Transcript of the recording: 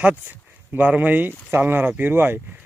हाच बारमाही चालणारा पेरू आहे.